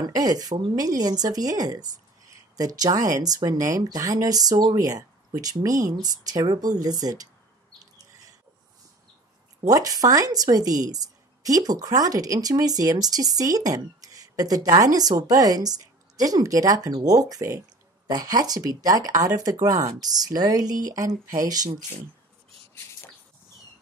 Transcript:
On Earth for millions of years. The giants were named Dinosauria, which means terrible lizard. What finds were these? People crowded into museums to see them. But the dinosaur bones didn't get up and walk there. They had to be dug out of the ground slowly and patiently.